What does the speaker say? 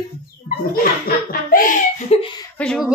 खुशबू।